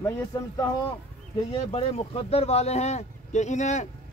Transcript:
मैं ये समझता हूँ कि ये बड़े मुक़द्दर वाले हैं कि इन्हें।